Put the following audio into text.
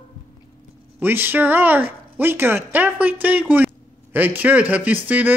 We sure are. We got everything we... Hey kid, have you seen